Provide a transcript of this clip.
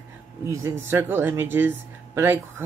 using circle images, but I